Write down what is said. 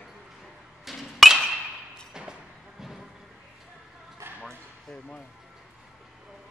Morning. Hey, morning.